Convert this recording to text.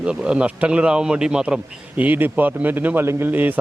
നഷ്ടങ്ങളിടാൻ വേണ്ടി മാത്രം ഈ ഡിപ്പാർട്ട്മെൻറ്റിനും അല്ലെങ്കിൽ ഈ